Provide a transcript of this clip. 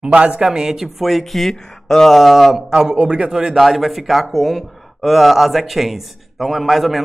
Basicamente foi que a obrigatoriedade vai ficar com as exchanges. Então é mais ou menos.